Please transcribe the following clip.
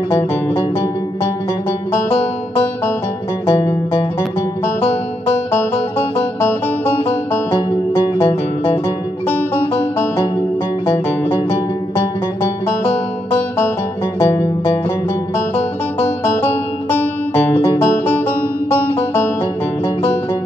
(no speech)